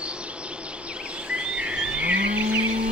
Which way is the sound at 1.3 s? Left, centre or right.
Right.